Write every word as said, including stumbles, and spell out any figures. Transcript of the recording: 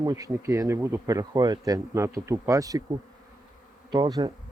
Рамочники, я не буду переходити на ту пасіку. Теж.